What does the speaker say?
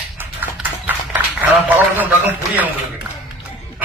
ஆனா பல வருஷம் டக்குன்னு புரியும் உங்களுக்கு.